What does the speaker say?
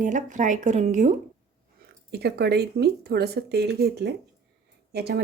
याला फ्राय करून घेऊ. एका कढईत मी थोडंसं तेल घेतलं. याच्यामध्ये.